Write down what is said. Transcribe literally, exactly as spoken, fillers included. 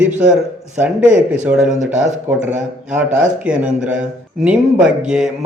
Sudeep sir Sunday ಎಪಿಸೋಡಲ್ಲಿ ಒಂದು task ಕೊಟ್ರ. ಆ ಟಾಸ್ಕ್ ಏನಂದ್ರ, ನಿಮ್ಮ ಬಗ್ಗೆ.